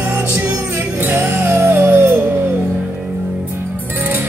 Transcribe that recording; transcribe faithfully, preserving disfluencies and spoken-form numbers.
Want you to know.